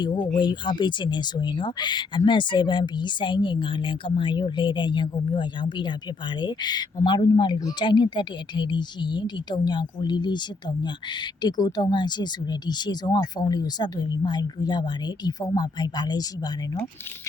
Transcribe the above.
ကိုဝယ်ယူအားပေးခြင်းနဲ့ဆိုရင်တော့အမှတ် 7B စိုင်းငင်9လမ်းကမာရွတ်လဲတန်းရန်ကုန်မြို့ကရောင်းပေးတာဖြစ်ပါတယ်။မမတို့ညီမလေးတို့ကြိုက်နှစ်သက်တဲ့အထည်လေးရှိရင်ဒီ394483 19358ဆိုတဲ့ဒီရှေ့ဆုံးကဖုန်းလေးကိုဆက်သွယ်ပြီးမှာယူလို့ရပါတယ်။ဒီဖုန်းမှာ Viber လည်းရှိပါတယ်နော်။